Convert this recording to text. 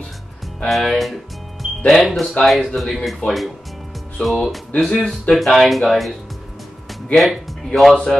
and then the sky is the limit for you. So this is the time, guys. Get yourself.